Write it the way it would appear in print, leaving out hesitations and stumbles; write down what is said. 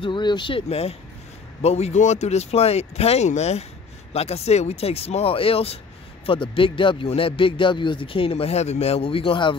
The real shit, man. But we going through this pain, man. Like I said, we take small L's for the big W, and that big W is the kingdom of heaven, man, where we gonna have